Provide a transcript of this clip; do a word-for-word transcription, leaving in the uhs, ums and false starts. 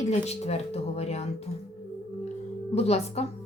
І для четвертого варіанту. Будь ласка.